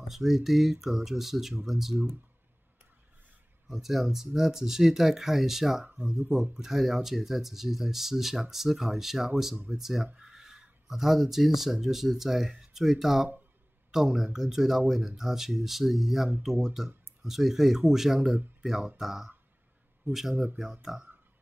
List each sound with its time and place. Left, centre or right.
0.1 s speech: centre
3.6 s speech: centre
5.9 s speech: right
6.5 s speech: centre